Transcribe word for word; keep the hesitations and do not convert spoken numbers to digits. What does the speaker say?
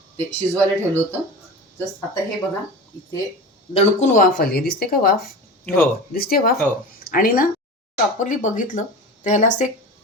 ते शिजवायला ठेवलं होतं. जस आता हे बघा, इथे दणकून वाफ आली आहे. दिसते का वाफ? हो. दिसते वाफ? हो. आणि ना प्रॉपरली बघितलं तर ह्याला असे.